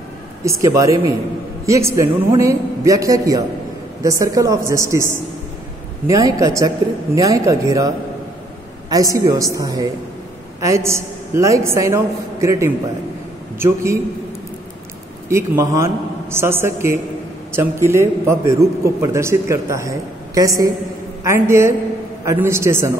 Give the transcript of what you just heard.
इसके बारे में। ही एक्सप्लेन, उन्होंने व्याख्या किया, the circle of justice, न्याय का चक्र, न्याय का घेरा ऐसी व्यवस्था है, as like sign of great empire, जो कि एक महान शासक के चमकीले भव्य रूप को प्रदर्शित करता है। कैसे? And their administration.